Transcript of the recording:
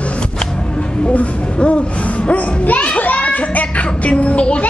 É que nojo.